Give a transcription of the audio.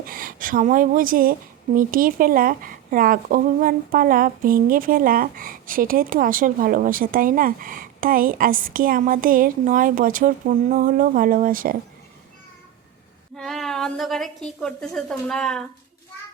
সময় বুঝে মিটিয়ে ফেলা, রাগ অভিমান পালা ভেঙে ফেলা, সেটাই তো আসল ভালোবাসা, তাই না? তাই আজকে আমাদের 9 বছর পূর্ণ হলো ভালোবাসার। হ্যাঁ, অন্ধকারে কি করতেছো তোমরা?